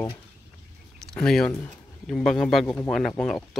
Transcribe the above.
Ngayon, yung mga bago kong mga anak, mga October.